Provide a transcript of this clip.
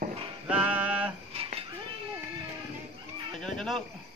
La. चलो, चलो।